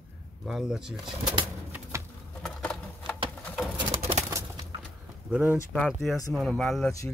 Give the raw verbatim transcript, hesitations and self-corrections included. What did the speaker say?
Malla chil chiqdi. Birinchi partiyasi mana malla chil.